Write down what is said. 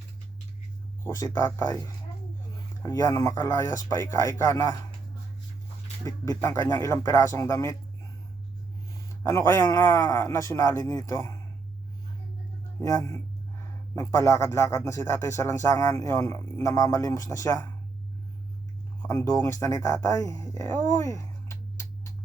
Ko si tatay. Agyan na makalayas, paika-ika na. Bitbit ang kanyang ilang pirasong damit. Ano kayang nationality nito? Yan. Nagpalakad-lakad na si tatay sa lansangan. Yon, namamalimos na siya. Ang dungis na ni tatay. Eh, oy.